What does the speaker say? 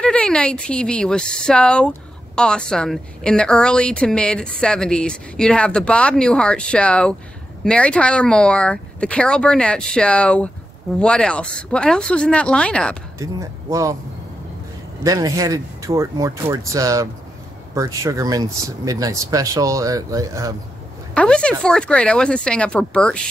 Saturday night TV was so awesome in the early to mid 70s. You'd have the Bob Newhart Show, Mary Tyler Moore, the Carol Burnett Show. What else? What else was in that lineup? Didn't it? Well, then it headed more towards Burt Sugarman's Midnight Special. I was in fourth grade. I wasn't staying up for Burt.